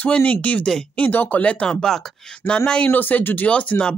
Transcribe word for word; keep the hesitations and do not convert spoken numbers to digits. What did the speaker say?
Wey he give them, he don collect am back. Na now he know say Judy Austin na.